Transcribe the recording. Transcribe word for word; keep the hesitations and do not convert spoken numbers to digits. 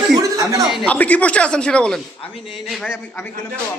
আমি নেই নাই। আপনি কি পোস্টে আছেন সেটা বলেন। আমি নেই নাই ভাই, আমি আমি গেলাম তো।